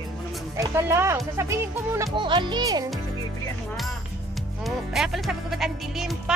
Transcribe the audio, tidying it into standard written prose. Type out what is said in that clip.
Teka lang, sasabihin ko muna kung alin. Sige, pilihan mo nga. Kaya pala sabi ko, ba't ang dilim pa?